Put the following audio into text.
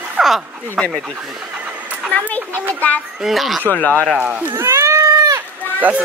Ah, ich nehme dich nicht. Mama, ich nehme das. Na. Komm schon, Lara. Das